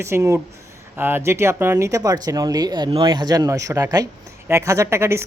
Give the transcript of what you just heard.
Would, যেটি আপনারা নিতে পারছেন অনলি 9,900 টাকায়। 1,000 টাকা।